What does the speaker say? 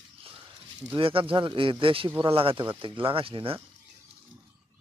দুই এক ঝাড় দেশি পোড়া লাগাতে পারতে, লাগাসনি না?